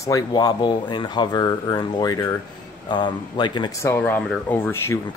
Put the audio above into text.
Slight wobble in hover or in loiter, like an accelerometer overshoot and